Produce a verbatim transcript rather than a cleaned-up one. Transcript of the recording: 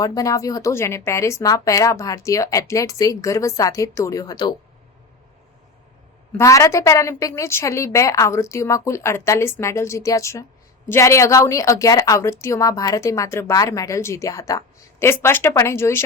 બનાવ્યો હતો, જેને પેરિસમાં પેરા ભારતીય એથ્લેટ્સે ગર્વ સાથે તોડ્યો હતો. ભારતે પેરાલિમ્પિકની છેલ્લી બે આવૃત્તિઓમાં કુલ અડતાલીસ મેડલ જીત્યા છે, જ્યારે અગાઉની અગિયાર આવૃત્તિઓમાં ભારતે માત્ર બાર મેડલ જીત્યા હતા. તે સ્પષ્ટપણે જોઈ.